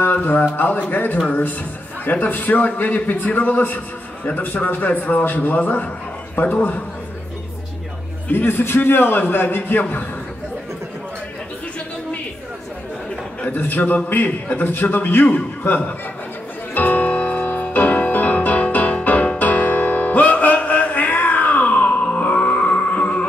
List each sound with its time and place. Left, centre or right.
0.0 s a man's voice: left
8.3 s a man's voice: left
13.5 s a man's voice: left
16.7 s music: left
22.0 s music: left